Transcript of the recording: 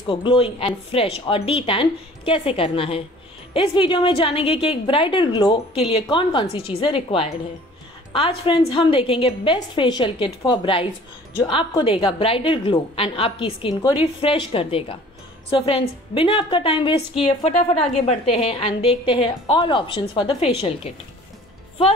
को glowing and fresh और D tan कैसे करना है। इस वीडियो में जानेंगे कि एक ब्राइडल ग्लो के लिए कौन कौन सी चीज़ें रिक्वायर्ड है। आज फ्रेंड्स हम देखेंगे best facial kit for brides जो आपको देगा bridal glow and आपकी स्किन को रिफ्रेश कर देगा। सो फ्रेंड्स, बिना आपका टाइम वेस्ट किए फटाफट आगे बढ़ते हैं एंड देखते हैं all options for the facial kit. First